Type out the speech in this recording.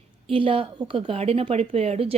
ఇలా ఒక గాడిన పడిపోయాడు.